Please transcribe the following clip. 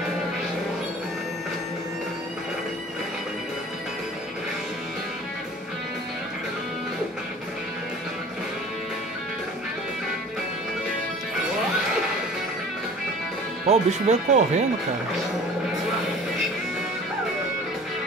Pô, o bicho veio correndo, cara.